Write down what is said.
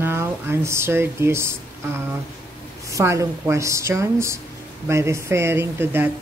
Now answer these following questions by referring to that.